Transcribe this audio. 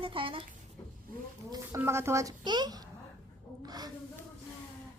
다현아. 엄마가 도와줄게.